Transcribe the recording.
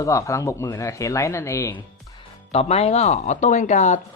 ก็พลังบวก10,000นะ chain ride นั่นเอง ต่อไปก็ auto Vanguard.